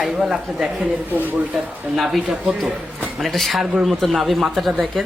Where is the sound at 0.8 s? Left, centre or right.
Right.